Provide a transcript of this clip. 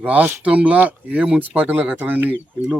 రాష్ట్రంలో ఏ మున్సిపాలిటీలో కట్టనని ఇల్లు.